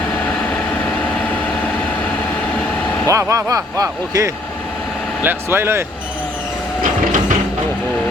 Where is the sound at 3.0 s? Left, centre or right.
Right.